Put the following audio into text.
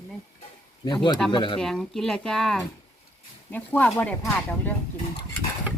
แม่ครัวกินไปแล้วครับ ตำบักแตงกินแล้วจ้าแม่ครัวบ่ได้พลาดดอกเรื่องกิน